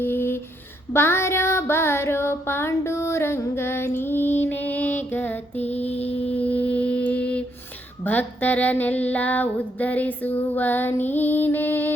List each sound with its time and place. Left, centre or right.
0.0 s a sound: left
0.9 s child singing: left
8.0 s female singing: left